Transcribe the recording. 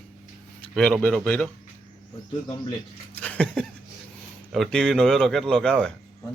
વેરો બેરો ભર્યો? બધું કમ્પ્લીટ. હવે ટીવીનો વેરો કેટલોક આવે?